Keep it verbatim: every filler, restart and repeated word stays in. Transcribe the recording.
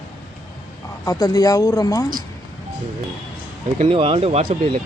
అతనిది యా ఊరమ్మా? ఇక్కడ కావాలంటే వాట్సాప్.